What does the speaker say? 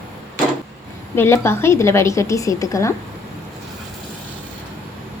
வெள்ளைப்பாகை இதில் வடிகட்டி சேர்த்துக்கலாம்.